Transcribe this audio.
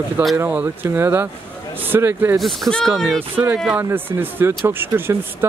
Vakit ayıramadık çünkü neden? Sürekli Ediz kıskanıyor. Sürekli annesini istiyor. Çok şükür şimdi sütten